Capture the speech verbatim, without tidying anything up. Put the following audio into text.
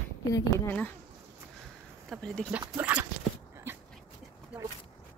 किनकि होइन, तपाईँले देख्दा।